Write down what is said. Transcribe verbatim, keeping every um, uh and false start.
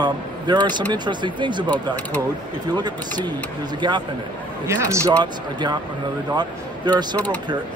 Um, there are some interesting things about that code. If you look at the C, there's a gap in it. It's Yes. two dots, a gap, another dot. There are several